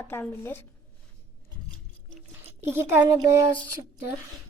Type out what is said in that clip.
Zaten bilir. İki tane beyaz çıktı.